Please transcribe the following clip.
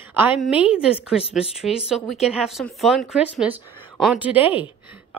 I made this Christmas tree so we can have some fun Christmas on today.